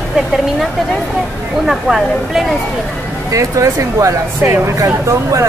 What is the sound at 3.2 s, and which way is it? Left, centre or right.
Speech, right.